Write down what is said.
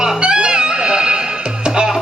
हा.